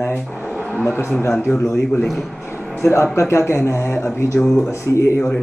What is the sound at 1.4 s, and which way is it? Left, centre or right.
Speech, left.